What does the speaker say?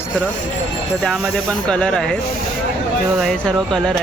वस्त्र, तर त्यामध्ये पण कलर आहेत. हे बघा, हे सर्व कलर.